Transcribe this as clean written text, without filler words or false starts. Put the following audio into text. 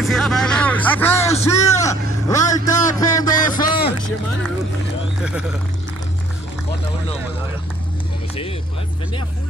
Applaus für Walter Pondorfer.